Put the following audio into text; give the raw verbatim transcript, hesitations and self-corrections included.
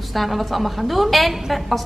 Staan en wat we allemaal gaan doen. En als